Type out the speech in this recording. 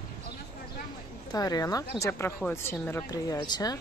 Это арена, где проходят все мероприятия.